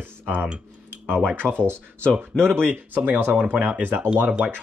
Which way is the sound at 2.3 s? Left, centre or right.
Centre.